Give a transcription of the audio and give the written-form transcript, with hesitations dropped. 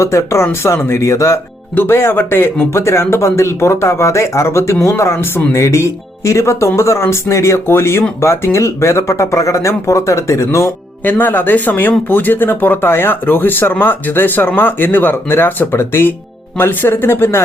68 റൺസാണ് നേടിയത്. ദുബൈ ആവട്ടെ 32 പന്തിൽ പുറത്താവാതെ 63 റൺസും നേടി. 29 റൺസ് നേടിയ കോഹ്ലിയും ബാറ്റിംഗിൽ ഭേദപ്പെട്ട പ്രകടനം പുറത്തെടുത്തിരുന്നു. എന്നാൽ അതേസമയം 0-ന് പുറത്തായ രോഹിത് ശർമ്മ, ജിതേഷ് ശർമ്മ എന്നിവർ നിരാശപ്പെടുത്തി. മത്സരത്തിന് പിന്നാലെ